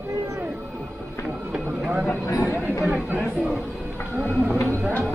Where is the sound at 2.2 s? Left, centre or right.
Left.